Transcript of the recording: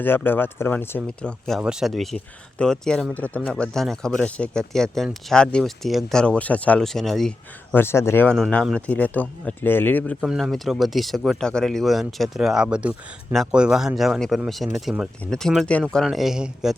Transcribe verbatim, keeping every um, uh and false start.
આજે આપણે વાત કરવાની છે મિત્રો કે આ વરસાદ વિશે. તો અત્યારે મિત્રો તમને બધાને ખબર જ છે કે અત્યારે ત્રણ ચાર દિવસથી એકધારો વરસાદ ચાલુ છે અને હજી વરસાદ રહેવાનું નામ નથી લેતો. એટલે લીલી પરિક્રમના મિત્રો બધી સગવડતા કરેલી હોય, અન્નક્ષેત્ર આ બધું ના કોઈ વાહન જવાની પરમિશન નથી મળતી નથી મળતી એનું કારણ એ છે કે.